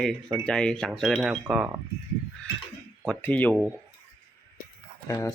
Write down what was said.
สนใจสั่งซื้อนะครับก็ กดที่อยู่